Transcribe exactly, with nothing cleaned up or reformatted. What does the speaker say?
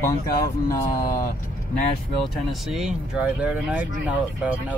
Bunk out in uh, Nashville, Tennessee. Drive there tonight. Now about another.